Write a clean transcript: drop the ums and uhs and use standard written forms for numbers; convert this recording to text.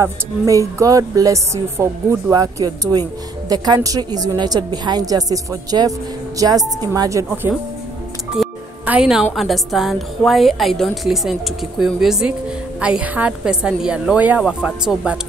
May God bless you for good work you're doing. The country is united behind justice for Jeff. Just imagine. Okay. I now understand why I don't listen to Kikuyu music. I had pesa ni ya lawyer wa Fatxo, but.